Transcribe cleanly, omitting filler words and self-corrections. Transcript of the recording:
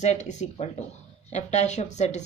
Z is equal to f dash of z is